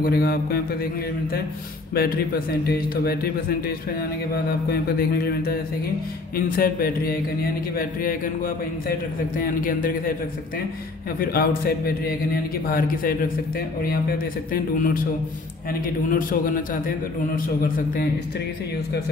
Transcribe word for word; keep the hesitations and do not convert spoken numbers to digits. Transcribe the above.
करेगा। आपको यहाँ पर देखने के लिए मिलता है बैटरी परसेंटेज। तो बैटरी परसेंटेज पे जाने के बाद आपको यहाँ पर देखने के लिए मिलता है जैसे कि inside battery icon, यानी कि बैटरी आइकन को आप इनसाइड रख सकते हैं, यानी कि अंदर की साइड रख सकते हैं, या फिर outside battery icon यानी कि बाहर की साइड रख सकते हैं। और यहाँ पे आप देख सकते हैं do not show, यानी कि do not show करना चाहते हैं तो do not show कर सकते हैं। इस तरीके से यूज़ कर सकते हैं।